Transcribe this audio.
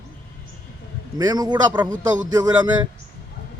మేము కూడా ప్రభుత్వ ఉద్యోగులమే.